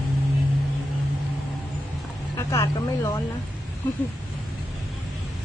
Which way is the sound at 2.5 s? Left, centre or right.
Centre.